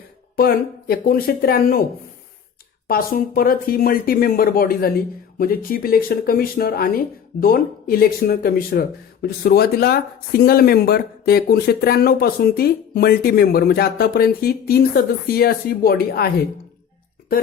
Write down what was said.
पण 1993 पासून परत ही multi member body झाली, म्हणजे chief election commissioner आणि दोन इलेक्शन कमिशनर. म्हणजे सुरुवातीला सिंगल मेंबर, ते 1993 पासून ती मल्टी मेंबर, म्हणजे आतापर्यंत ही तीन सदस्यीय अशी बॉडी आहे. तर.